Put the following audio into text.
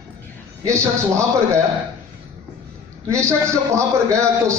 ये शख्स वहां पर गया। तो ये शख्स जब वहां पर गया तो।